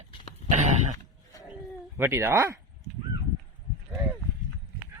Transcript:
વટી જા, હા.